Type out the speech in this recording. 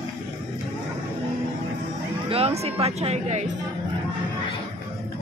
Gong Si Pachay, guys.